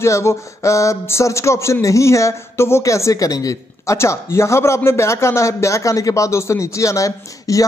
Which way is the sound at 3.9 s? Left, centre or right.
Left.